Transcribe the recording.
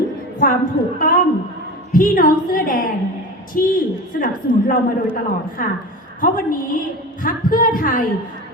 ความถูกต้องพี่น้องเสื้อแดงที่สนับสนุนเรามาโดยตลอดค่ะ เพราะวันนี้พรรคเพื่อไทย